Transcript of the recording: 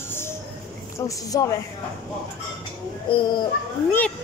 Kako se zove? Nije.